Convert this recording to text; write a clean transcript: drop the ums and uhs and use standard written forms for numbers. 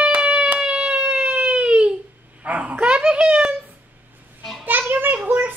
Clap your hands. Dad, you're my horse.